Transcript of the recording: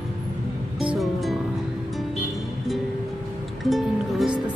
So in goes the